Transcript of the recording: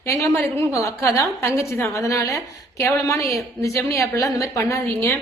எங்களை மாதிரி இருக்கிறவங்க உங்க அக்கா தான், தங்கச்சி தான். அதனால கேவலமான இந்த ஜெமினி ஆப்லாம் இந்த மாதிரி பண்ணாதீங்க.